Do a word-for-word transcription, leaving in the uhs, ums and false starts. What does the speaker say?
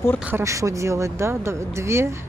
Спорт хорошо делать, да, две.